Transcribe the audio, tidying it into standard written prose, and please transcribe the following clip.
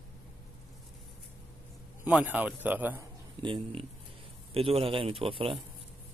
ما نحاول أكثرها لأن بذورها غير متوفرة.